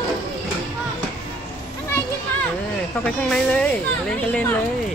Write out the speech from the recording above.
เข้าไปข้างในเลยเล่นก็เล่นเลย